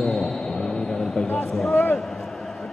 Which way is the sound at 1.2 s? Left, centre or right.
Left.